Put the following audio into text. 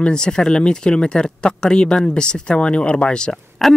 من 0 ل 100 كيلومتر تقريبا ب6 ثواني و4 أجزاء. أما.